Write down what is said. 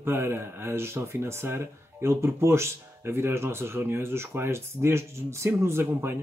Para a gestão financeira. Ele propôs-se a vir às nossas reuniões, os quais desde sempre nos acompanham.